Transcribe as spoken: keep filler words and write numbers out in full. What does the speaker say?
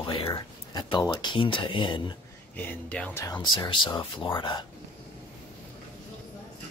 Elevator at the La Quinta Inn in downtown Sarasota, Florida.